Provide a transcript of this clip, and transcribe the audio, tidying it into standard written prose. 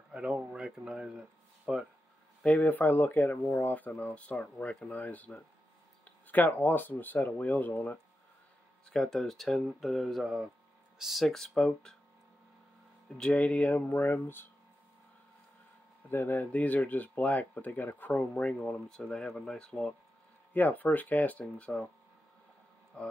I don't recognize it, but maybe if I look at it more often, I'll start recognizing it. It's got awesome set of wheels on it. It's got those 6-spoked JDM rims. And then these are just black, but they got a chrome ring on them, so they have a nice look. Yeah, first casting, so.